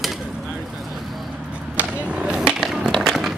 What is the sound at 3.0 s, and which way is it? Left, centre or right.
Run, centre.